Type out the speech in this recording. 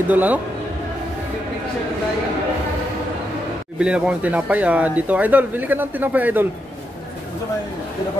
Idol, ano? Bibili na po kami tinapay dito. Idol, bili ka ng tinapay, idol.